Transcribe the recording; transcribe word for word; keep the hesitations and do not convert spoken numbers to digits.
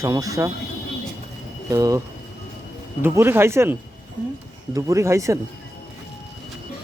সমস্যা। তো দুপুরে খাইছেন? দুপুরে খাইছেন?